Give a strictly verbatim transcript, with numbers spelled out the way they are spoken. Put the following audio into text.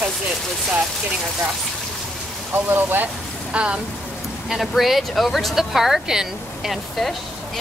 Because it was uh, getting our grass a little wet. Um, and a bridge over to the park and, and fish.